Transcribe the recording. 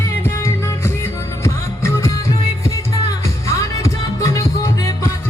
দেয় না ছিড়ন বাঁকুড়ার ওই ফিতা, আর যতন করে।